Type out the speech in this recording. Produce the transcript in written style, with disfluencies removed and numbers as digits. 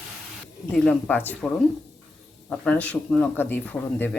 দিলাম 5 ফোড়ন। আপনারা শুকনো লঙ্কা দিয়ে ফোড়ন দেবেন।